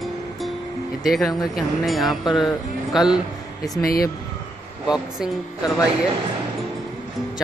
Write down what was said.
ये देख रहे होंगे कि हमने यहाँ पर कल इसमें ये बॉक्सिंग करवाई है।